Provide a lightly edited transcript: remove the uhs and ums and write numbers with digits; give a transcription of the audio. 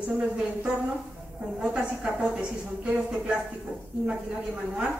Hombres del entorno, con botas y capotes y sombreros de plástico y maquinaria manual,